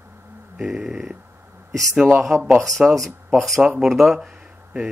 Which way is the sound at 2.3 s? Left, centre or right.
Centre.